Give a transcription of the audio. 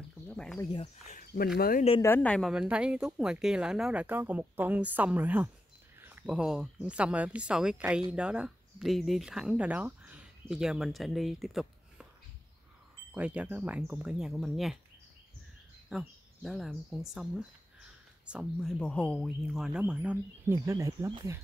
Cùng các bạn, bây giờ mình mới đến đến đây mà mình thấy tút ngoài kia là nó đã có một con sông rồi không? Bờ hồ, con sông ở phía sau cái cây đó đó, đi đi thẳng ra đó. Bây giờ mình sẽ đi tiếp tục quay cho các bạn cùng cả nhà của mình nha. Không, đó là một con sông đó, sông hay bờ hồ gì ngoài đó mà nó nhìn nó đẹp lắm kìa.